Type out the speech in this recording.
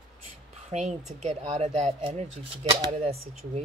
Praying to get out of that energy, to get out of that situation.